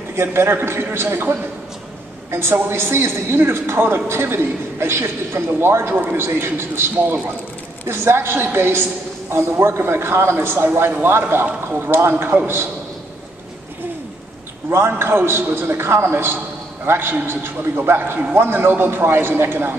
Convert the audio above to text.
To get better computers and equipment. And so what we see is the unit of productivity has shifted from the large organization to the smaller one. This is actually based on the work of an economist I write a lot about called Ron Coase. Ron Coase was an economist, actually, let me go back. He won the Nobel Prize in economics.